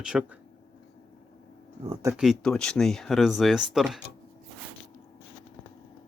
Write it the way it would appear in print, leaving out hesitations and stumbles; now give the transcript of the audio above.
Такий точний резистор.